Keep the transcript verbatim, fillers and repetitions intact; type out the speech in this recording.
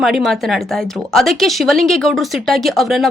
ಮಾಡಿ ಮಾತನಾಡ್ತಾ ಇದ್ರು. ಅದಕ್ಕೆ ಶಿವಲಿಂಗೇಗೌಡರು ಸಿಟ್ಟಾಗಿ ಅವರನ್ನ.